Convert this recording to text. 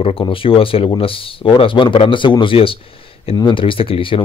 Reconoció hace algunas horas, bueno, para hace algunos días, en una entrevista que le hicieron.